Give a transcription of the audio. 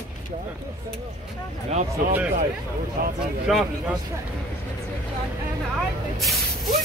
Լավ, շատ։